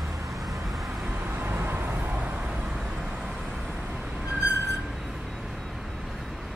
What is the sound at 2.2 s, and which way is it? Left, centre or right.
Vehicle, right.